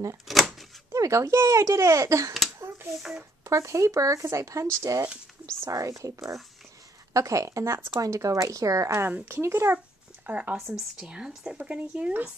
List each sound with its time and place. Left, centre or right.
0.3 s speech: centre
0.9 s speech: right
3.4 s speech: right
4.8 s speech: right
9.3 s a child's voice: right
10.2 s speech: right
10.5 s speech: centre